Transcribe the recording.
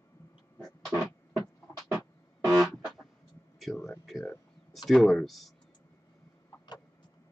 Kill that cat. Steelers.